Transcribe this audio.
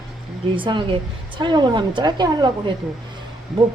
이게 이상하게 촬영을 하면 짧게 하려고 해도 뭐.